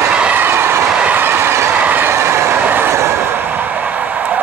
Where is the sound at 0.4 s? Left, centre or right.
Right.